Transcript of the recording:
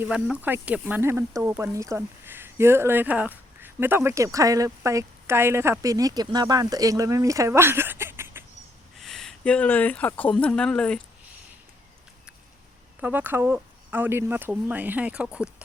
วันเนาะค่อยเก็บมันให้มันโตกว่านี้ก่อน เยอะเลยค่ะ ไม่ต้องไปเก็บใครเลยไปไกลเลยค่ะ ปีนี้เก็บหน้าบ้านตัวเองเลยไม่มีใครว่าเลย เยอะเลยผักขมทั้งนั้นเลย เพราะว่าเขาเอาดินมาถมใหม่ให้เขาขุด